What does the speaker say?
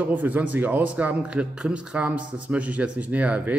Euro für sonstige Ausgaben, Krimskrams, das möchte ich jetzt nicht näher erwähnen.